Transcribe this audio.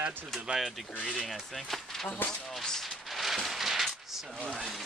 Add to the biodegrading, I think, themselves. So.